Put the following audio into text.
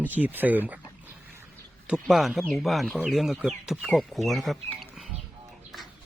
อาชีพเสริมครับ ทุกบ้านครับหมู่บ้านก็เลี้ยงกันเกือบทุกครอบครัวนะครับ